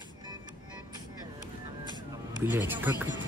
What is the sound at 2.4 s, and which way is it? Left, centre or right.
Music, centre.